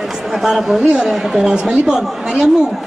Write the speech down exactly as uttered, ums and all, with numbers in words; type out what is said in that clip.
Ευχαριστούμε πάρα πολύ, ωραία θα περάσουμε. Λοιπόν, Μαρία μου.